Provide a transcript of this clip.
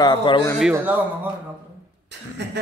Para un en vivo. Este lado mejor, ¿no?